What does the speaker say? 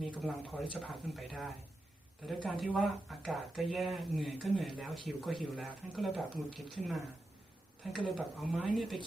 มีกำลังพอที่จะพาขึ้นไปได้ แต่ด้วยการที่ว่าอากาศก็แย่เหนื่อยก็เหนื่อยแล้วหิวก็หิวแล้ว ท่านก็เลยแบบหงุดหงิดขึ้นมา ท่านก็เลยแบบเอาไม้เนี่ยไป